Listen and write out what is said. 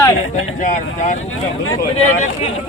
3, 4, 4 રૂપિયા 204.